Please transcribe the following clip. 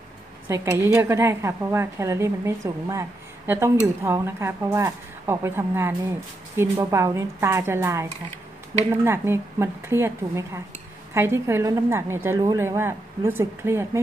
ใส่ไก่เยอะๆก็ได้ค่ะ เพราะว่าแคลอรี่มันไม่สูงมาก และต้องอยู่ท้องนะคะ เพราะว่าออกไปทำงานนี่กินเบาๆนี่ตาจะลายค่ะ ลดน้ำหนักนี่มันเครียดถูกไหมคะ ใครที่เคยลดน้ำหนักเนี่ยจะรู้เลยว่ารู้สึกเครียดไม่